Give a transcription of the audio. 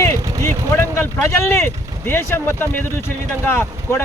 ఈ కొడంగల్ ప్రజల్ని దేశం మొత్తం ఎదురు చూసే విధంగా.